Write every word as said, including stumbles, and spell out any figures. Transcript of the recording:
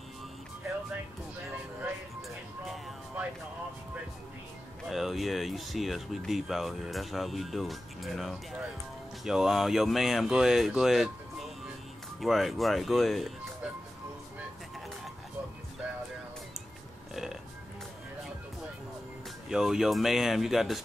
Hell's Angels, man, ain't ready to get stronger. Fighting the army, rest in peace. Hell yeah, you see us, we deep out here. That's how we do it, you know. Yo, um, yo, Mayhem, go ahead, go ahead. Right, right, go ahead. Yeah. Yo, yo, Mayhem, you got the